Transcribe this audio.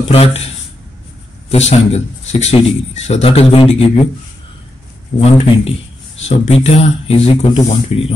Subtract this angle 60 degrees. So that is going to give you 120. So beta is equal to 120.